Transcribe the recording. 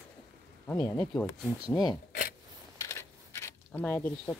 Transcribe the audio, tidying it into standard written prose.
雨やね、今日は一日ね。雨宿りしとっ。